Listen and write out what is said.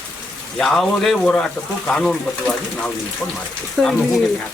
ಯಾವುದೇ ಹೋರಾಟಕ್ಕೂ ಕಾನೂನುಬದ್ಧವಾಗಿ ನಾವು ನಿಂತ್ಕೊಂಡು ಮಾಡ್ತೀವಿ. ಕಾನೂನು.